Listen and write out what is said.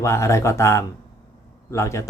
ว่าอะไรก็ตาม เราจะ